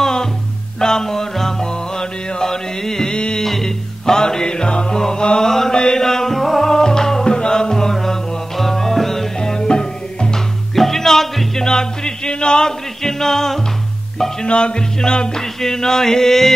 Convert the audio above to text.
Rama Rama Hare Hare, Hare Rama Hare Rama Rama Rama Hare Hare. Krishna Krishna Krishna Krishna Krishna Krishna Krishna He.